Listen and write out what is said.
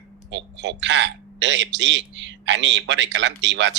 665 เด้อ เอฟซี อันนี้บ่ได้การันตีว่า